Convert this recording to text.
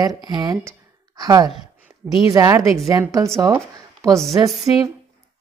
And her. These are the examples of possessive.